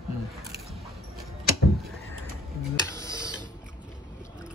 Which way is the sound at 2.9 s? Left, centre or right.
Centre.